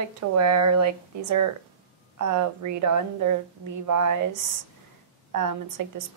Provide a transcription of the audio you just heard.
Like to wear, like these are redone, they're Levi's. It's like this.